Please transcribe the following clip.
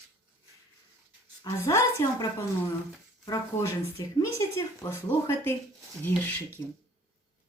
А зараз я вам пропоную про кожен з цих місяців послухати віршики.